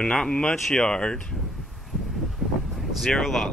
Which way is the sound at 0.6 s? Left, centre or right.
Centre.